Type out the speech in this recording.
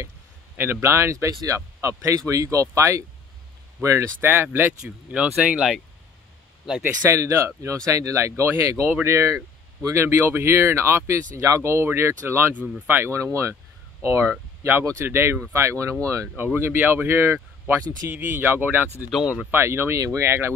And the blind is basically a place where you go fight, where the staff let you. You know what I'm saying? Like they set it up. You know what I'm saying? They're like, go ahead, go over there. We're going to be over here in the office, and y'all go over there to the laundry room and fight one-on-one. Or y'all go to the day room and fight one-on-one. Or we're going to be over here watching TV, and y'all go down to the dorm and fight. You know what I mean? And we're going to act like